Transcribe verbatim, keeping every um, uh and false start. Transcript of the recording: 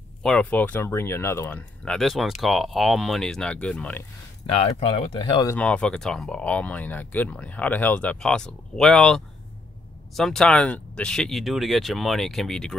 Well, folks, I'm gonna bring you another one. Now, this one's called All Money Is Not Good Money. Now, you're probably like, what the hell is this motherfucker talking about? All money, not good money. How the hell is that possible? Well, sometimes the shit you do to get your money can be degrading.